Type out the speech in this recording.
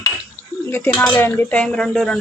ఇంకా తినాలి అండి. టైం 2:02.